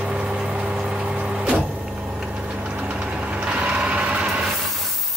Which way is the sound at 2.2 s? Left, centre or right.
Centre.